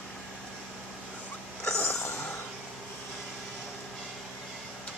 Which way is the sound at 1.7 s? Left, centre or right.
Left.